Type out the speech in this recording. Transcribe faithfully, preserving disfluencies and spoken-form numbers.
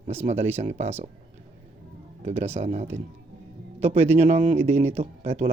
Mas madali siyang ipasok. Gagrasahan natin. Ito, pwede nyo nang idiin ito kahit wala.